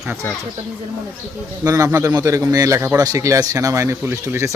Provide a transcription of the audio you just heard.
আচ্ছা আচ্ছা। সে তো নিজের মনে থেকেই দেয়। ধরেন আপনাদের মতো এরকম মেয়ে লেখাপড়া শিখলে আজ সেনাবাহিনী, পুলিশ টুলিশে।